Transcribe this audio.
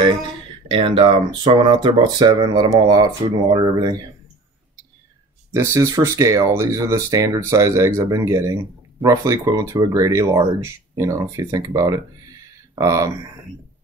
And so I went out there about 7, let them all out, food and water, everything. This is for scale. These are the standard size eggs I've been getting, roughly equivalent to a grade A large, you know, if you think about it.